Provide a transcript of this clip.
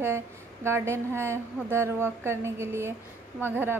है, गार्डन है उधर वॉक करने के लिए, मगर।